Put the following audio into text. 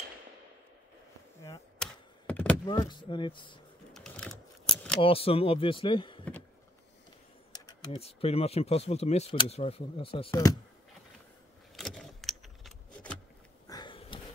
Yeah, it works and it's awesome, obviously. It's pretty much impossible to miss with this rifle, as I said.